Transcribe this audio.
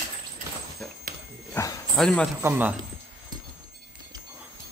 아줌마 잠깐만.